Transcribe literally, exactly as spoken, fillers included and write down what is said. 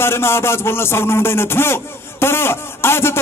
बारेमा आवाज बोल्न सक्नु हुँदैन थियो। तर आज।